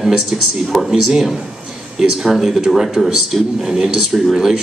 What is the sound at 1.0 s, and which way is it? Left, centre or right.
Speech, centre.